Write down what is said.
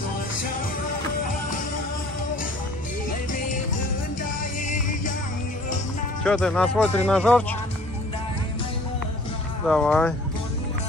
Че ты, на свой тренажерчик? Давай.